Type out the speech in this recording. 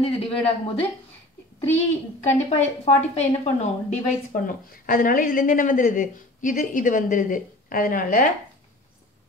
இது டிவைட் ஆகும்போது 3 கண்டிப்பாக 45 என்ன பண்ணும்? டிவைட்ஸ் பண்ணும். அதனால இதுலேருந்து என்ன வந்துடுது? இது வந்துடுது. அதனால.